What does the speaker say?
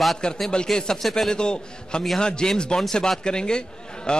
बात करते हैं, बल्कि सबसे पहले तो हम यहाँ जेम्स बॉन्ड से बात करेंगे।